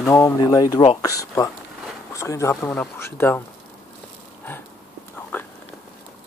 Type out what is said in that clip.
Normally laid rocks, but what's going to happen when I push it down? Look.